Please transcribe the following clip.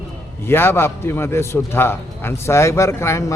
या बाबतीमध्ये सुद्धा आणि सायबर क्राईम.